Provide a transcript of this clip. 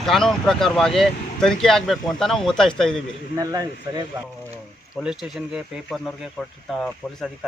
ಕಾನೂನು ಪ್ರಕಾರವಾಗಿ ತನಿಖೆ ಆಗಬೇಕು ಅಂತ ನಾವು ಒತ್ತಾಯಿಸ್ತಾ ಇದ್ದೀವಿ. ಇದನ್ನೆಲ್ಲ ಸರಿಯಾಗಿ ಪೊಲೀಸ್ ಸ್ಟೇಷನ್ಗೆ ಪೇಪರ್ನವ್ರಿಗೆ ಕೊಟ್ಟು ಪೊಲೀಸ್ ಅಧಿಕಾರಿ.